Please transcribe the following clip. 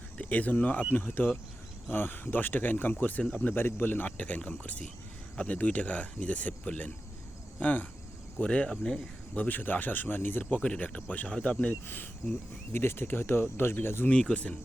তো এই জন্য আপনি হয়তো 10 টাকা ইনকাম করছেন, আপনি বাড়িতে বললেন 8 টাকা ইনকাম করছি, আপনি 2 টাকা নিজে সেভ করলেন, হ্যাঁ, করে আপনি ভবিষ্যতে আসার সময় নিজের পকেটের একটা পয়সা, হয়তো আপনি বিদেশ থেকে হয়তো 10 বিঘা জমি করছেন।